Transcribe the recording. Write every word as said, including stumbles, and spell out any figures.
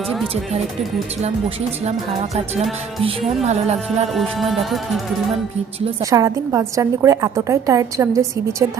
যে বিচের ধারে একটু ঘুরছিলাম, বসেই ছিলাম, হাওয়া খাচ্ছিলাম, ভীষণ ভালো লাগছিল। আর ওই সময় দেখো কি পরিমাণ ভিড় ছিল। সারাদিন বাস জার্নি করে এতটাই টায়ার্ড ছিলাম যে সি বিচের।